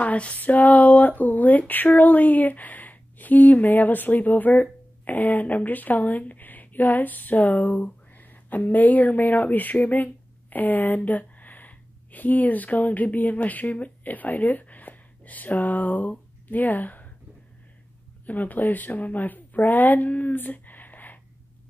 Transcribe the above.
So literally, he may have a sleepover, and I'm just telling you guys, so I may or may not be streaming, and he is going to be in my stream if I do. So, yeah. I'm gonna play with some of my friends.